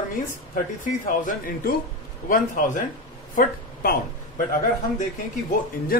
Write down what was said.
Means 33,000 into 1000 foot pound. But अगर हम देखें कि वो इंजन